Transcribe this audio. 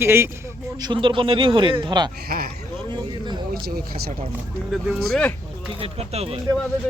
এই সুন্দরবনেরই হরিণ ধরা? হ্যাঁ, ওই যে ওই খাঁচাটার মধ্যে। টিকিট করতে হবে।